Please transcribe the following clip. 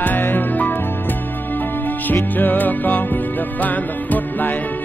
She took off to find the footlights.